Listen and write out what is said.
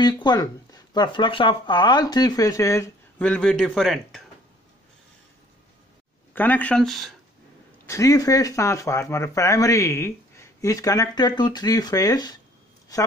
Equal, but flux of all three phases will be different. Connections. Three-phase transformer primary is connected to three-phase.